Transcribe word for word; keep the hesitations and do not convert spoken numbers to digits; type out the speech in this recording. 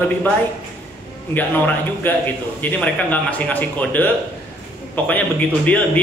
Lebih baik, nggak norak juga gitu. Jadi mereka nggak ngasih-ngasih kode, pokoknya begitu deal.